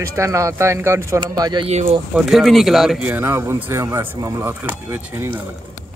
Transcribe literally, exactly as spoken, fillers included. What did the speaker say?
रिश्ता ना आता इनका सोनम बाजवा ये वो, और फिर भी नहीं खिला रहे। है ना, अब उनसे हम ऐसे मामला करते हुए अच्छे नहीं ना लगते।